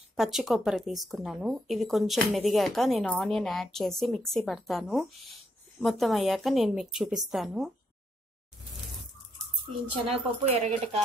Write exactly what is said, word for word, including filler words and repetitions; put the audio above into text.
పచ్చి కొబ్బరి తీసుకున్నాను. ఇవి కొంచెం మెదిగాక నేను ఆనియన్ యాడ్ చేసి మిక్సీ పడతాను. మొత్తం అయ్యాక నేను మీకు చూపిస్తాను. ఈ శనగపప్పు ఎర్రగడ్డ.